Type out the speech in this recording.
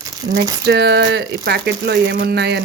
Next ఈ ప్యాకెట్లో ఏమున్నాయి.